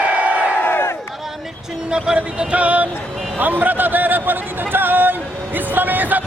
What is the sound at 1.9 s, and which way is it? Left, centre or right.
Music, centre.